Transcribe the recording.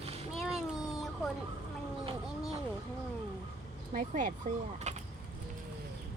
แม่มันมีคนมันมีไอ้นี่อยู่ข้างใน ไม้แขวนเสื้อ